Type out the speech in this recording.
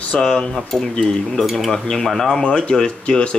Sơn hay phun gì cũng được nha mọi người, nhưng mà nó mới chưa chưa sử.